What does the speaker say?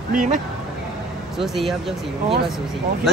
มีไหม สูสีครับยกสี่ผมคิดว่าสูสี อ๋อคิด